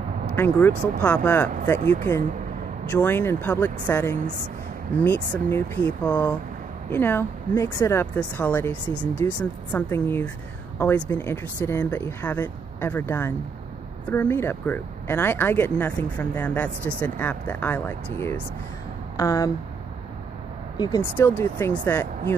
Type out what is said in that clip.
And groups will pop up that you can join in public settings, meet some new people, you know, mix it up this holiday season. Do something you've always been interested in, but you haven't ever done through a meetup group. And I get nothing from them. That's just an app that I like to use. You can still do things that you